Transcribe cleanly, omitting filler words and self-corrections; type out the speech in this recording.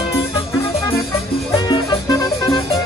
(no speech)